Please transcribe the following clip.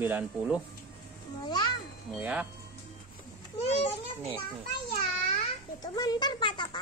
90. Murah. Murah. Nih, Nih. Berapa ya? Itu bentar patah.